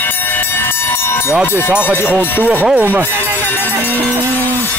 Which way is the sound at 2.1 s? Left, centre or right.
Left.